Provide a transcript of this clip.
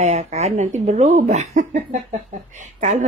Ya kan, nanti berubah. Kalau